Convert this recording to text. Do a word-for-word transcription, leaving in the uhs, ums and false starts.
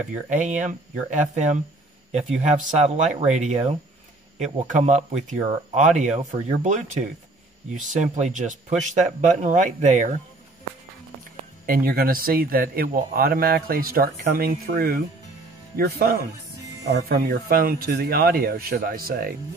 Your A M, your F M. If you have satellite radio, it will come up with your audio for your Bluetooth. You simply just push that button right there, and you're gonna see that it will automatically start coming through your phone, or from your phone to the audio, should I say.